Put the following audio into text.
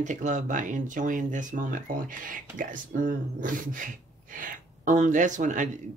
Love by enjoying this moment fully. Guys, On this one,